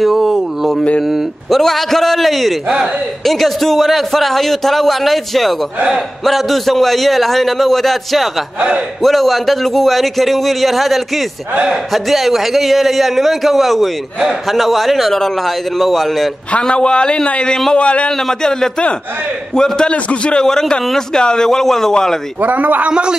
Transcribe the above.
Lumin. War waxaa kaloo la yidhi, inkastuu wanaag farahayuu tala wacnayd sheego, mar hadduusan waayeel ahayn ama wadaad sheeqa, walow aan dad lagu waani karin wiil yar hadalkiisa, haddii ay wax iga yeelayaan nimanka waaweyne, hana waalin aan odhan lahaa, idinma waalneen. Hana waalina idinma waaleenna madiad leta webtalisku suray warankan nasgaaday walwalda waaladi. War anna waxaa maqli.